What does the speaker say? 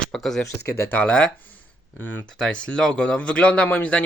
Pokazuję wszystkie detale. Tutaj jest logo, no wygląda moim zdaniem.